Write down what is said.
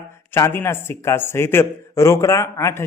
ચાંદીના સિક્કા સહિત રોકડા 8.